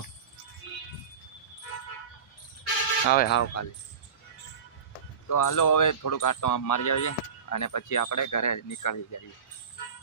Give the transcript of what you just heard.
હવે હાવ ખાલી. તો હાલો, હવે થોડુંક આટો આમ મારી આવીએ અને પછી આપણે ઘરે નીકળી જઈએ.